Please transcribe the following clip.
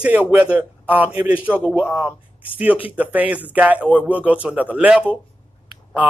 Tell whether Everyday Struggle will still keep the fans it's got or it will go to another level.